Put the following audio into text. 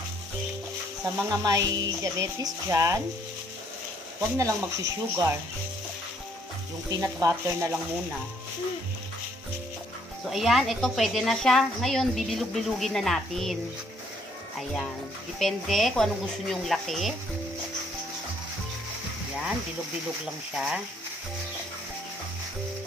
Sa mga may diabetes dyan, huwag na lang magsusugar. Yung peanut butter na lang muna. So, ayan, ito pwede na siya. Ngayon, bibilog-bilugin na natin. Ayan. Depende kung anong gusto nyong laki. Ayan, bilog-bilog lang siya.